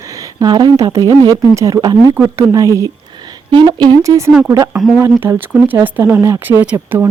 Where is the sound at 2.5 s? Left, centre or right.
Right.